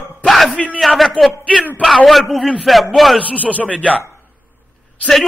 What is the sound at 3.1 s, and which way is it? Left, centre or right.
Speech, left.